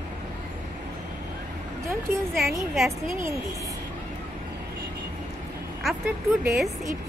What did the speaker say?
Don't use any Vaseline in this. After 2 days, it